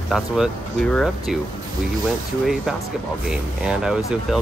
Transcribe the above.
That's what we were up to. We went to a basketball game and I was with